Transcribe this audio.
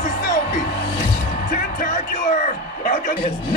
A selfie! Tentacular!